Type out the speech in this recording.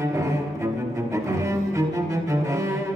(no speech)